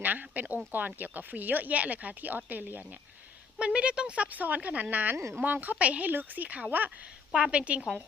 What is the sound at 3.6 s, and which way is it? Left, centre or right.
Speech, centre.